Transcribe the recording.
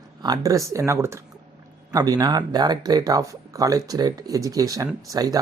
Address என்ன கொடுத்துருக்கு அப்படின்னா, Directorate of Collegiate Education, Saidapet.